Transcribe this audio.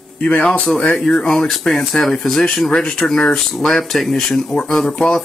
You may also, at your own expense, have a physician, registered nurse, lab technician, or other qualified